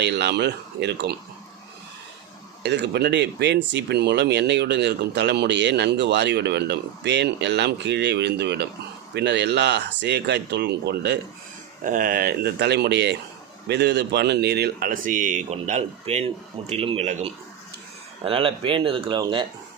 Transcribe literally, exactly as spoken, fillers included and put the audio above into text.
இல்லாமல் இருக்கும். இதுக்கு பின்னாடி பேன் சீப்பின் மூலம் எண்ணெயுடன் இருக்கும் தலைமுடியை நன்கு வாரிவிட வேண்டும். பேன் எல்லாம் கீழே விழுந்துவிடும். பின்னர் எல்லா சீயக்காய் தூளும் கொண்டு இந்த தலைமுடியை வெதுவெதுப்பான நீரில் அலசி கொண்டால் பேன் முற்றிலும் விலகும். அதனால் பேன் இருக்கிறவங்க.